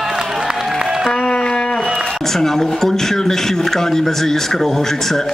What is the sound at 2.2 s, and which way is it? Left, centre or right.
Speech, centre.